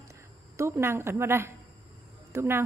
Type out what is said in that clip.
Túp năng ấn vào đây. Túp năng.